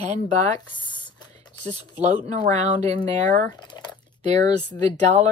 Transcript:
10 bucks. It's just floating around in there. There's the